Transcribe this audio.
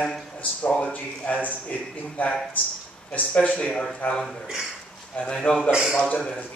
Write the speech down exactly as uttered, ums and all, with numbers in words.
Astrology as it impacts especially our calendar. And I know Doctor Balchandra has been